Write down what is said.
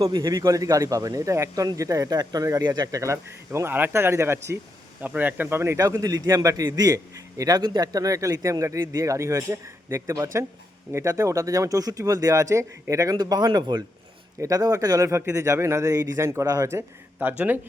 খুবই heavy quality গাড়ি পাবেন। এটা 1 টন, যেটা এটা 1 টনের গাড়ি আছে একটা কালার, এবং আর একটা গাড়ি দেখাচ্ছি আপনারা 1 টন পাবেন। এটাও কিন্তু লিথিয়াম ব্যাটারি দিয়ে, এটাও কিন্তু 1 টনের একটা লিথিয়াম ব্যাটারি দিয়ে গাড়ি হয়েছে, দেখতে পাচ্ছেন। এটাতে ওটাতে যেমন 64 ভোল্ট দেওয়া আছে, এটা কিন্তু 52 ভোল্ট। এটাতেও একটা জলের ফ্যাক্টরিতে যাবে, এনাদের এই ডিজাইন করা হয়েছে তার জন্যই।